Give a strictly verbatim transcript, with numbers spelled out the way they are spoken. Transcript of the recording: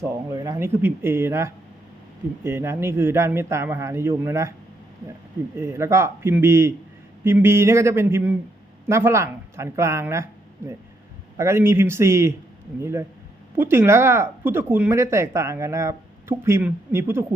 สองเลยนะนี่คือพิมพ์ A นะ พิมพ์ A นะนี่คือด้านเมตตามหานิยมแล้วนะเนี่ยพิมพ์ A แล้วก็พิมพ์ B พิมพ์ B เนี่ยก็จะเป็นพิมพ์หน้าฝรั่งฐานกลางนะนี่ แล้วก็จะมีพิมพ์ C อย่างนี้เลย พูดถึงแล้วก็พุทธคุณไม่ได้แตกต่างกันนะครับ ทุกพิมพ์มีพุทธคุณ